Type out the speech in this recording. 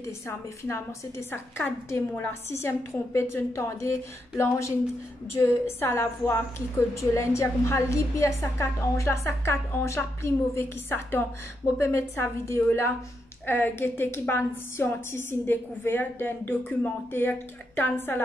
Sa, me finalman, sete sa kat demon la, siziem tronpet, zot tande lanz inn dir sa lavwa ki kot Die la, inn dir koumsa, liber sa kat anz la, sa kat anz la pli move ki Satan. Mo pe met sa video la, gete ki bann siantis inn dekouver dan enn dokimanter, tann sa.